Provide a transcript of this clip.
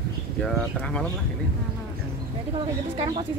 Ya tengah malam lah ini. Berarti kalau kayak gitu sekarang posisi